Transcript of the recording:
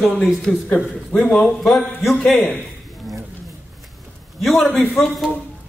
On these two scriptures. We won't, but you can. You want to be fruitful?